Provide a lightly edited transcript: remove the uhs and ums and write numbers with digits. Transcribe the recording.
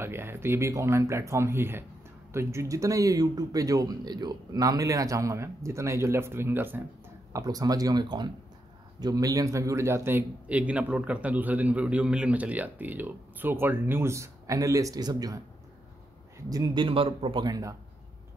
गया है। तो ये भी एक ऑनलाइन प्लेटफॉर्म ही है। तो जितने ये यूट्यूब पे जो नाम नहीं लेना चाहूँगा मैं, जितने ये जो लेफ्ट विंगर्स हैं, आप लोग समझ गए होंगे कौन, जो मिलियंस में व्यू ले जाते हैं, एक दिन अपलोड करते हैं, दूसरे दिन वीडियो मिलियन में चली जाती है। जो so called news analyst, ये सब जो हैं, जिन दिन भर प्रोपागेंडा।